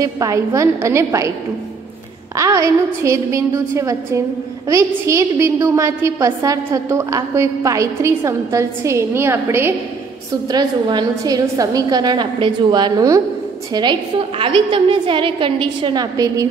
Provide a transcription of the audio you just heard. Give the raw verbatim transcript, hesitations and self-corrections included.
પાઈ one અને pi to. આ એનું છેદ બિંદુ છે વચ્ચેનું. હવે છેદ બિંદુમાંથી પસાર થતો આ કોઈ પાઈ થ્રી સમતલ છે, એની આપણે સૂત્ર જોવાનું છે, એનું સમીકરણ આપણે જોવાનું છે, રાઈટ? સો આવી તમને જ્યારે કન્ડિશન આપેલી.